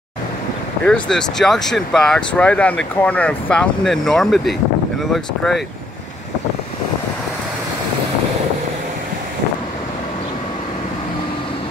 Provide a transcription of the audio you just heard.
Here's this junction box right on the corner of Fountain and Normandy, and it looks great.